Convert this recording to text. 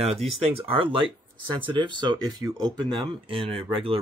Now these things are light sensitive, so if you open them in a regular